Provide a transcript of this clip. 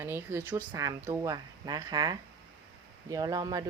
อันนี้คือชุด 3 ตัวนะคะ เดี๋ยวเรามาดู